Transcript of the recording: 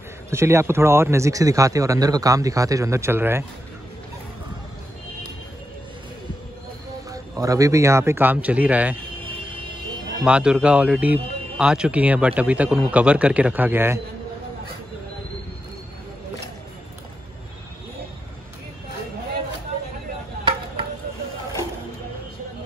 तो चलिए आपको थोड़ा और नज़दीक से दिखाते हैं और अंदर का काम दिखाते हैं जो अंदर चल रहा है। और अभी भी यहाँ पे काम चल ही रहा है। माँ दुर्गा ऑलरेडी आ चुकी हैं, बट अभी तक उनको कवर करके रखा गया है।